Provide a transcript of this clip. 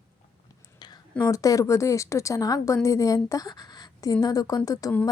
ನೋಡ್ತಾ ಇರ್ಬೋದು ಎಷ್ಟು ಚೆನ್ನಾಗಿ ಬಂದಿದೆ ಅಂತ. ತಿನ್ನೋದಕ್ಕಂತೂ ತುಂಬ.